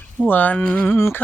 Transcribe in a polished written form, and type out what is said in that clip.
วัน